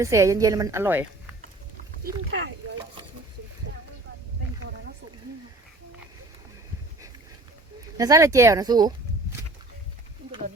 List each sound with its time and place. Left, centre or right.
0.0 s a woman's voice: centre
2.0 s a sound: right
7.9 s a woman's voice: centre